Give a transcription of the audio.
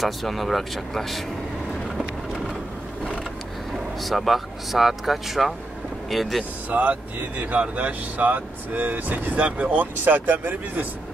İstasyonuna bırakacaklar. Sabah saat kaç şu an? 7. Saat 7 kardeş. Saat 8'den beri, 12 saatten beri bizdesin.